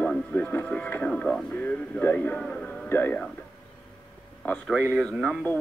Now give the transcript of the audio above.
Ones businesses count on day in, day out. Australia's number